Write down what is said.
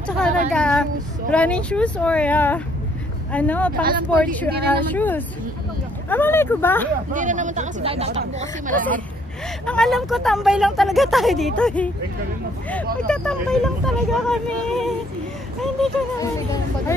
Tsaka nag running shoes or ano, pang sport shoes. Ah, malay ko ba? Hindi na naman tayo kasi tayo tatakbo kasi malamig. Ang alam ko, tambay lang talaga tayo dito eh. Magtatambay lang talaga kami. Ay, hindi ko naman.